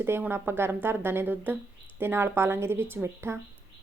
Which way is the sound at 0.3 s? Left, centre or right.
Right.